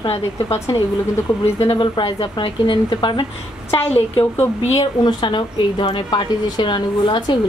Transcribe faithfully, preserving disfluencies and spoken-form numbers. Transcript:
আপনারা দেখতে পাচ্ছেন এগুলো কিন্তু খুব রিজনেবল প্রাইসে আপনারা কিনে নিতে পারবেন। চাইলে কেউ কেউ বিয়ের অনুষ্ঠানেও এই ধরনের পার্টি যে শেরওয়ানিগুলো আছে এগুলো।